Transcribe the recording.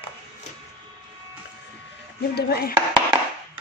نبدأ بقى.